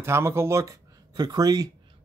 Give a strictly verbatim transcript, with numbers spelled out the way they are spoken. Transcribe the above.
Anatomical look, Kukri.